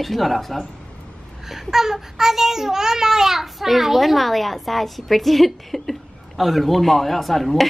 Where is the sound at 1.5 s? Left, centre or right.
Centre.